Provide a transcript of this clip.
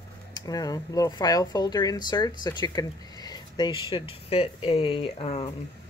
Little file folder inserts that you can, they should fit a